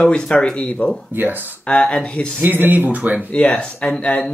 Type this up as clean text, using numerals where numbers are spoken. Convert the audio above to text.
Is very evil. Yes. And he's the evil twin. Yes, and